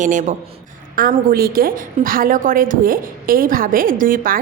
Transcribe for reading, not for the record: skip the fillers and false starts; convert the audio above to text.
নেব। আমগুলিকে ভালো করে ধুয়ে এইভাবে দুই পাশ।